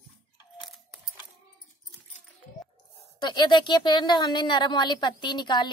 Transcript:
तो ये देखिए फ्रेंड, हमने नरम वाली पत्ती निकाल।